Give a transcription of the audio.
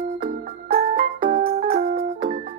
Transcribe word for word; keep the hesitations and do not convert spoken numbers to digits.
(no speech)